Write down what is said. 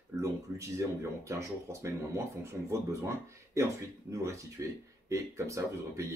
Donc l'utiliser environ 15 jours, 3 semaines ou un mois en fonction de votre besoin, et ensuite nous le restituer. Et comme ça, vous aurez payé.